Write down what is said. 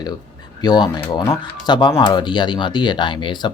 လို့ပြောရမယ်ပေါ့နော်။စပါးမှာတော့ဒီရာသီမှာသိတဲ့အတိုင်းပဲ။